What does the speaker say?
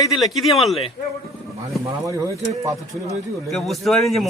দিলে কি দিয়ে মারলে? মানে মারামারি হয়েছে, পাথর ছুঁড়ে ফেলেছি। কেউ বুঝতে পারেনি যে।